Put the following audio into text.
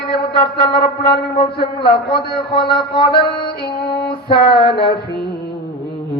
মধ্যে আল্লাহ রাব্বুল আলামিন বলছেন, লাকাদ খালাকনাল ইনসানা ফি।